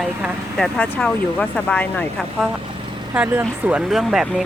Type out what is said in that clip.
ค่ะ แต่ถ้าเช่าอยู่ก็สบายหน่อยค่ะ เพราะถ้าเรื่องสวนเรื่องแบบนี้